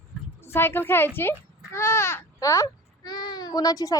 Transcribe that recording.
Cycle खेळायची? हा. कुणाची सायकल?